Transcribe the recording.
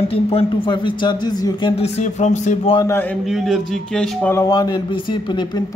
19.25 is charges you can receive from Cebuana, M Lhuillier, GCash, Palawan, LBC, Philippine.